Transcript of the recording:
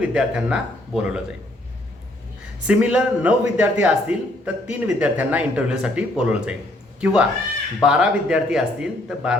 विद्यार्थ्यांना बोलवलं जाईल. सिमिलर 9 विद्यार्थी असतील तर तीन विद्यार्थ्यांना इंटरव्ह्यूसाठी बोलवलं जाईल किंवा 12 विद्यार्थी असतील तर 12.